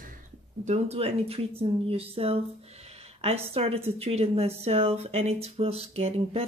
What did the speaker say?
Don't do any treatment yourself. I started to treat it myself and it was getting better.